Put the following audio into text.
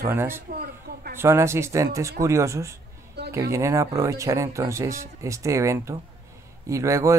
Personas son asistentes curiosos que vienen a aprovechar entonces este evento y luego.